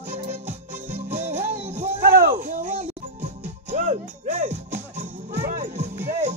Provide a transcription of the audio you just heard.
Hello. One, three, five, six.